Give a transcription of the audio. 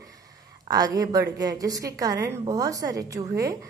आगे बढ़ गए, जिसके कारण बहुत सारे चूहे।